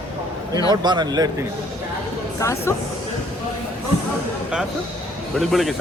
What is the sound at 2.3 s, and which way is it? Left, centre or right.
Speech, centre.